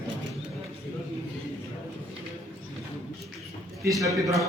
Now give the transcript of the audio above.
Після підрахунку.